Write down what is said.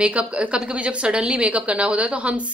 makeup कभी कभी जब सडनली मेकअप करना होता है तो हम